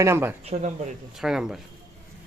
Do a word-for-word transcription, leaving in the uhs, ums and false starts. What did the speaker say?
Number. ছয় number এটা। ছয় নাম্বার।